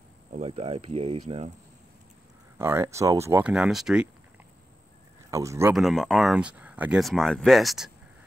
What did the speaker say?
I like the IPAs now. All right, so I was walking down the street. I was rubbing on my arms against my vest.